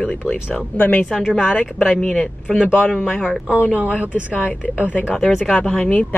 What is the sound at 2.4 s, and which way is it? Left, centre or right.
Speech, right.